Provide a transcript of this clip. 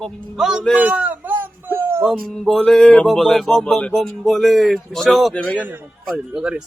Bomb bole, bomb bole, bomb bomb bomb bomb bole.